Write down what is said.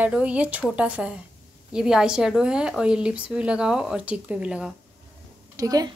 Shadow ये छोटा सा है, ये भी आई शेडो है और ये लिप्स पे भी लगाओ और चीक पे भी लगाओ, ठीक है।